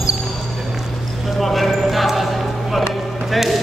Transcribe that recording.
Come on, baby. Come on, dude.